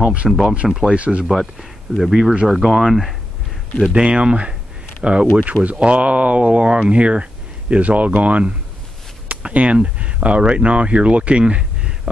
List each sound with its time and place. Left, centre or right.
0.0 s speech: right
0.3 s speech: centre
0.8 s speech: right
1.3 s speech: centre
3.9 s speech: right